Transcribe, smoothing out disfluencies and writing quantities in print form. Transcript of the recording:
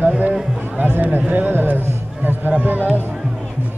Va a hacer la entrega de las escarapelas.